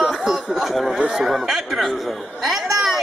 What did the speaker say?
Ma questo quando... E vai!